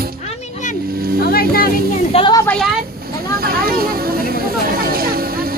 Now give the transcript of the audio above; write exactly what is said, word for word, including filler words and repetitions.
Amin yan. Award namin yan. Dalawa ba yan? Dalawa ba yan? Amin.